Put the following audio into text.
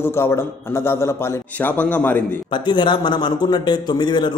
కావడం అన్నదాతల పాలిట శాపంగా మారింది. పత్తి ధర మనం అనుకున్నట్టే 9,000.